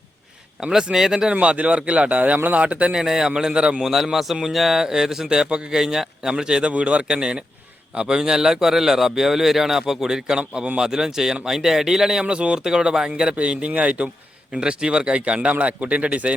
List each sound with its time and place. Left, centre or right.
0.6 s a man's voice: centre
1.3 s a man's voice: right
2.9 s a man's voice: centre
3.8 s a man's voice: centre
5.3 s speech: right
5.7 s a man's voice: centre
6.7 s a man's voice: right; by 12.2 s centre
12.2 s speech: right
13.3 s a man's voice: right
14.5 s speech: right